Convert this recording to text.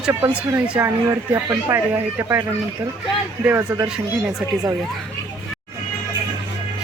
चप्पल सोडायची आणि वरती आपण पायऱ्या आहे, त्या पायऱ्यानंतर देवाचं दर्शन घेण्यासाठी जाऊयात.